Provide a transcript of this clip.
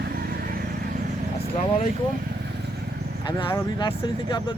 আসসালামু আলাইকুম, আমি আরবি নার্সারি থেকে আপনাদের।